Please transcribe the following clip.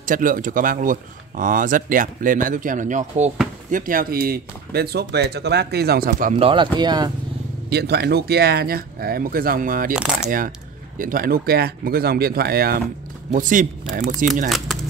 Chất lượng cho các bác luôn. Đó, rất đẹp. Lên mã giúp cho em là nho khô. Tiếp theo thì bên shop về cho các bác cái dòng sản phẩm đó là cái điện thoại Nokia nhá. Đấy, một cái dòng điện thoại Nokia, một cái dòng điện thoại một sim. Đấy, một sim như này.